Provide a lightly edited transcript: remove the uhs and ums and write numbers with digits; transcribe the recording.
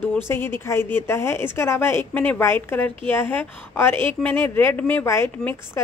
दूर से ही दिखाई देता है। इसके अलावा एक मैंने वाइट कलर किया है और एक मैंने रेड में वाइट मिक्स।